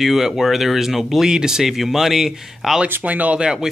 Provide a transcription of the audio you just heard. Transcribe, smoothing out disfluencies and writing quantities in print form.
Do it where there is no bleed to save you money. I'll explain all that with